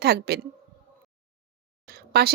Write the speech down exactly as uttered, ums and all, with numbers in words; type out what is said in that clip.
থাকবেন। পাশে।